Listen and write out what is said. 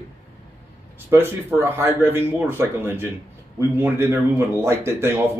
Especially for a high revving motorcycle engine. We want it in there. We want to light that thing off.